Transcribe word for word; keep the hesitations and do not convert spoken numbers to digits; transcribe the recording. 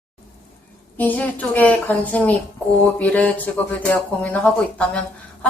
미술 쪽에 관심이 있고 미래 직업에 대해 고민을 하고 있다면.